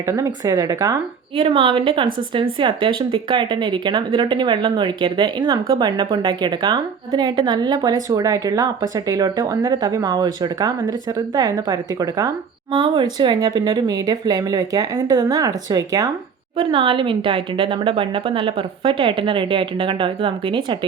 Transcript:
ഒന്ന് മിക്സ് ചെയ്തെടുക്കാം. ഈ ഒരു മാവിന്റെ കൺസിസ്റ്റൻസി അത്യാവശ്യം തിക്കായിട്ട് തന്നെ ഇരിക്കണം. ഇതിലോട്ട് ഇനി വെള്ളം ഒന്നും ഒഴിക്കരുത്. ഇനി നമുക്ക് ബണ്ണപ്പം ഉണ്ടാക്കിയെടുക്കാം. അതിനായിട്ട് നല്ല പോലെ ചൂടായിട്ടുള്ള അപ്പച്ചട്ടിയിലോട്ട് 1.5 തവി മാവ് ഒഴിച്ചു കൊടുക്കാം. എന്നിട്ട് ചെറുതായി ഒന്ന് പരത്തി കൊടുക്കാം. മാവ് ഒഴിച്ചു കഴിഞ്ഞാൽ പിന്നെ ഒരു മീഡിയം ഫ്ലെയിമിൽ വെക്കുക. എന്നിട്ട് ഇതൊന്ന് അടച്ചു വയ്ക്കാം. ഇപ്പോൾ ഒരു 4 മിനിറ്റ് ആയിട്ടുണ്ട്. നമ്മുടെ ബണ്ണപ്പം നല്ല പെർഫെക്റ്റ് ആയിട്ട് തന്നെ റെഡി ആയിട്ടുണ്ട് കണ്ടോ. ഇത് നമുക്കിനി ചട്ടി